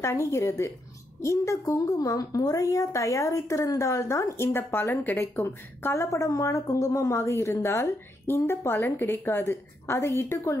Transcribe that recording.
தணிகிறது. இந்த குங்குமம் முறையா தயாரித்திருந்தால்தான் இந்த பலன் கிடைக்கும். கலப்படமான குங்குமமாக இருந்தால் இந்த பலன் கிடைக்காது. அதை இட்டுக்கொள்.